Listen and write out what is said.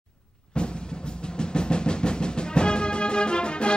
(no speech)